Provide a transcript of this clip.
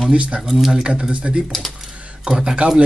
Unionista con un alicate de este tipo, cortacable.